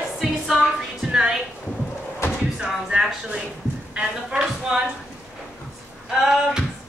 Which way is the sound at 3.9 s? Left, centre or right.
Centre.